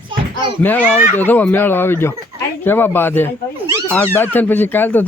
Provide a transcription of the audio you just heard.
મેળો આવી ગયો, તો મેળો આવી ગયો. કેવા બાદ હે આજ બાદ છે ને પછી કાલ તો.